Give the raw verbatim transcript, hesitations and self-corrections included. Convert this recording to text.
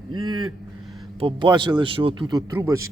І побачили, що отут от трубочки.